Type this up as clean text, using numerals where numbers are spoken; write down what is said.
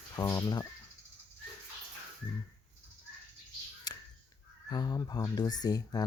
ผอมแล้ว ผอมผอมดูสิงาน